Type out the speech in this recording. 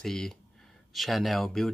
Chanel.